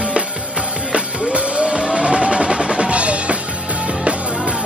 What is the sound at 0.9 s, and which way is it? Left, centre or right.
Music, right.